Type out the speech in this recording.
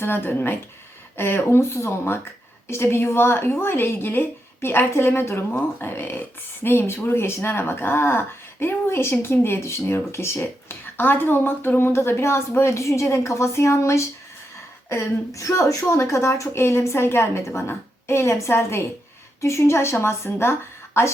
Dönmek, umutsuz olmak, işte bir yuva ile ilgili bir erteleme durumu. Evet, neymiş bu ruh eşinden bak. Aa, benim ruh eşim kim diye düşünüyor bu kişi. Adil olmak durumunda da biraz böyle düşünceden kafası yanmış. Şu ana kadar çok eylemsel gelmedi bana. Eylemsel değil. Düşünce aşamasında.